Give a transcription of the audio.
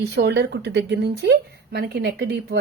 ఈ షోల్డర్ కుట్టు దగ్గర నుంచి మనకి నెక్ డీప్.